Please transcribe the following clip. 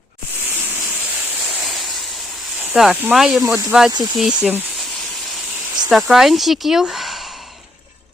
Так, маємо 28 стаканчиків.